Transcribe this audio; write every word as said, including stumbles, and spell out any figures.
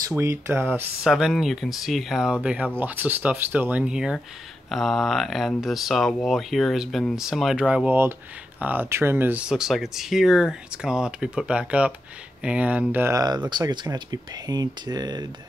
Suite uh, seven, you can see how they have lots of stuff still in here. Uh, and this uh, wall here has been semi-drywalled. Uh, trim is looks like it's here. It's gonna have to be put back up, and uh, looks like it's gonna have to be painted.